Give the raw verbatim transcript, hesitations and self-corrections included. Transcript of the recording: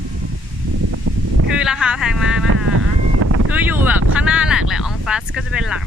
คือราคาแพงมากนะคะ คืออยู่แบบข้างหน้าหลักเลย en face ก็จะเป็นหลัก.